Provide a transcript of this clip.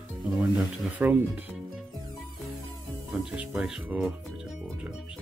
Another window to the front. Plenty of space for fitted wardrobes.